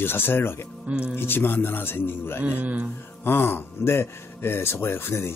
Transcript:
住させられるわけ。1万7000人ぐらいね。うん。で、そこへ船で。